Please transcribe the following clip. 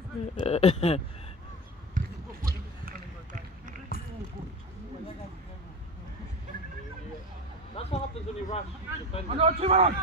That's what happens when you rush defenders.